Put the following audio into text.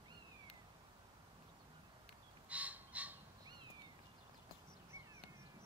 (no speech)